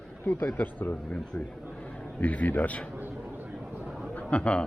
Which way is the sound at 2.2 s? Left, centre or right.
Left.